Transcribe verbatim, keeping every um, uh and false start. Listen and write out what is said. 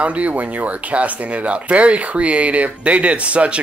You when you are casting it out. Very creative. They did such a